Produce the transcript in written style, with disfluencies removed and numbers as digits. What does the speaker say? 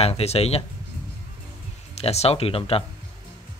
Hàng Thụy Sĩ nhé. Giá 6 triệu 500.